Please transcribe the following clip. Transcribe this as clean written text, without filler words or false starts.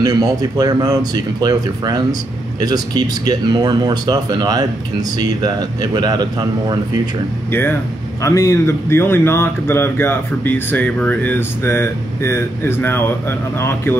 New multiplayer mode so you can play with your friends. It just keeps getting more and more stuff, and I can see that it would add a ton more in the future. Yeah. I mean, the only knock that I've got for Beat Saber is that it is now an Oculus.